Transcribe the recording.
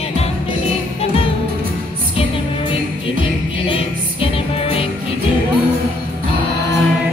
Underneath the moon, skinnamarink-dinky-dink, skinnamarink-doo.